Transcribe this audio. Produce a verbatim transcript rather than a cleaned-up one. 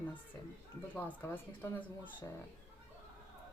З цим. Будь ласка, вас ніхто не змушує.